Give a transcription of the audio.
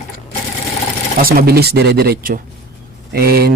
Tapos mabilis, dire-diretso. And